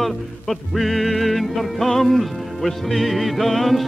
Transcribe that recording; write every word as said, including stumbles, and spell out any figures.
But winter comes with sleet and